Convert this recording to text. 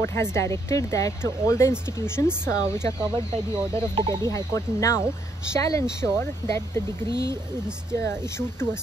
Has directed that all the institutions which are covered by the order of the Delhi High Court now shall ensure that the degree is issued to a